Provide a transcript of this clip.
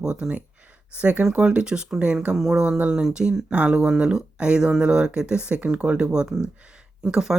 పోతున్నాయి. Second quality చూసుకుంటే కనుక 300 నుంచి 400, 500 వరకు అయితే సెకండ్ క్వాలిటీ పోతుంది. ఇంకా ఫస్ట్.